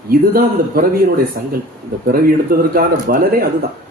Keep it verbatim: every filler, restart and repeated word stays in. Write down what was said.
இதுதான் இந்த பிறவியினுடைய சங்கல்பம். இந்த பிறவி எடுத்ததற்கான பலனே அதுதான்.